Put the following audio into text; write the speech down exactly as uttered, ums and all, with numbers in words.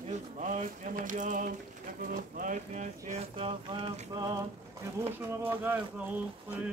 И знает мя моя, якоже знает меня Отец, я знаю Отца, и душу моя благая за узы.